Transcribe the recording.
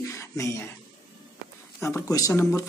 नहीं है। यहाँ पर क्वेश्चन नंबर।